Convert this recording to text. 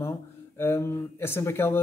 Mão, é sempre aquela.